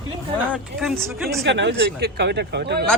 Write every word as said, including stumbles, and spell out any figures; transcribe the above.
হ্যাঁ, cream cream. Cream খানা, ওই যে কেক খাও, এটা খাও, এটা খাও।